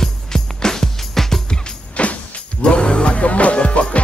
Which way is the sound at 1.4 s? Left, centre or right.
Left.